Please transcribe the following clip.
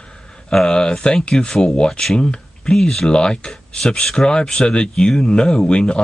Thank you for watching. Please like, subscribe so that you know when